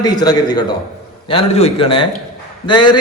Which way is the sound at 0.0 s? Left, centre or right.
Centre.